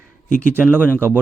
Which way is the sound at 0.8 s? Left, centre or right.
Left.